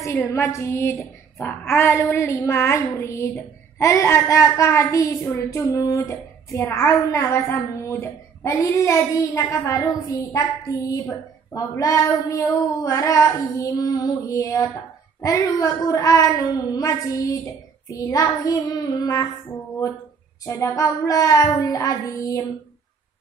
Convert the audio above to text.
المجيد فعال لما يريد. هل أتاك حديث الجنود فرعون وثمود بل الذين كفروا في تكذيب والله من ورائهم محيط. بل هو قرآن مجيد في لوح محفوظ. صدق الله العظيم.